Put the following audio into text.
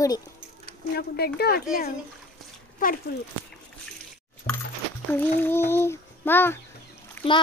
నాకు రెడ్ అట్లే పర్పుల్. మా.